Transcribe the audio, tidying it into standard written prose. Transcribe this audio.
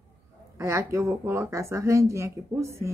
Aí, aqui eu vou colocar essa rendinha aqui por cima.